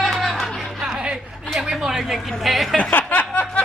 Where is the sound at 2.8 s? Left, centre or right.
Left.